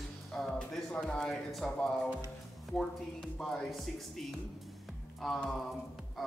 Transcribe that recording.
This lanai, it's about 14 by 16.